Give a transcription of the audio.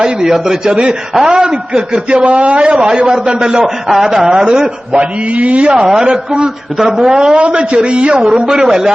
നിയന്ത്രിച്ചത്. ആ കൃത്യമായ വായുമർദ്ദമുണ്ടല്ലോ, അതാണ് വലിയ ആനക്കും ഇത്ര പോന്ന ചെറിയ ഉറുമ്പിനുമെല്ലാം.